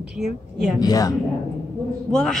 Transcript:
You? Yeah. Yeah. What